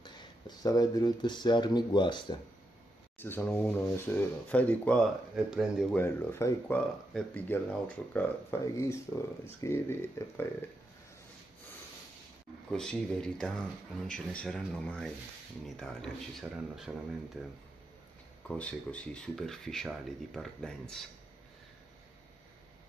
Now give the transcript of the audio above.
Sta vedere tutte queste armi guaste. Sono uno, fai di qua e prendi quello, fai qua e piglia l'altro qua, fai questo, scrivi e fai. Così verità non ce ne saranno mai in Italia, ci saranno solamente cose così superficiali di parvenza.